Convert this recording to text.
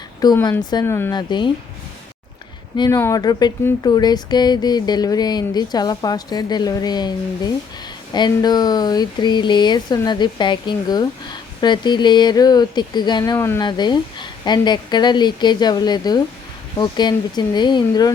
2 months అని ఉన్నది. నేను ఆర్డర్ పెట్టిన 2 డేస్కే ఇది డెలివరీ అయింది. చాలా ఫాస్ట్గా డెలివరీ అయింది. అండ్ ఈ 3 లేయర్స్ ఉన్నది ప్యాకింగ్. ప్రతి లేయరు థిక్గానే ఉన్నది అండ్ ఎక్కడ లీకేజ్ అవ్వలేదు. ఓకే అనిపించింది. ఇందులో.